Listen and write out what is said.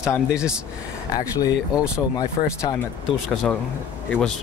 Time. This is actually also my first time at Tuska, so it was